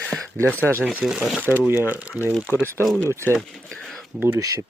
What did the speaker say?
Для саджанців актару я не використовую, це буду ще.